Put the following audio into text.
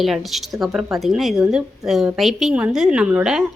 அடிச்சிட்டதுக்கப்புறம் பார்த்திங்கன்னா இது வந்து பைப்பிங் வந்து நம்மளோட.